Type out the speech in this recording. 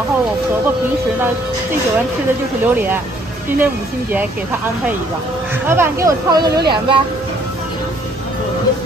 然后我婆婆平时呢最喜欢吃的就是榴莲，今天母亲节给她安排一个。老板给我挑一个榴莲呗。